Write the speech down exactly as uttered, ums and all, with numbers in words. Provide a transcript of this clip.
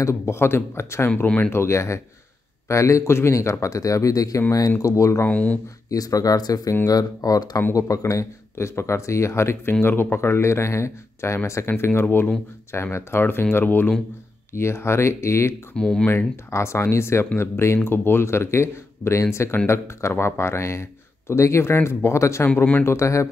तो बहुत अच्छा इम्प्रूवमेंट हो गया है। पहले कुछ भी नहीं कर पाते थे, अभी देखिए मैं इनको बोल रहा हूँ कि इस प्रकार से फिंगर और थंब को पकड़ें, तो इस प्रकार से ये हर एक फिंगर को पकड़ ले रहे हैं। चाहे मैं सेकंड फिंगर बोलूँ, चाहे मैं थर्ड फिंगर बोलूँ, ये हर एक मूवमेंट आसानी से अपने ब्रेन को बोल करके ब्रेन से कंडक्ट करवा पा रहे हैं। तो देखिए फ्रेंड्स, बहुत अच्छा इम्प्रूवमेंट होता है।